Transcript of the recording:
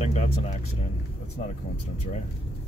Think that's an accident. That's not a coincidence, right?